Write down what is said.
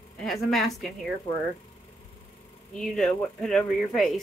It has a mask in here for you to put over your face.